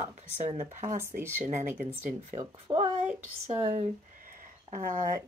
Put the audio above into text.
So in the past, these shenanigans didn't feel quite so